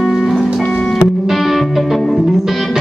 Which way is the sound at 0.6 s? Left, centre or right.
Centre.